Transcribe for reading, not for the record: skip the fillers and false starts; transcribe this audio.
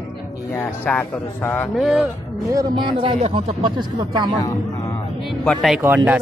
यहाँ सागहरू छ। मेरो मान राई लेखाउँछ 25 किलो चामल। बट्टाइको अन्डा।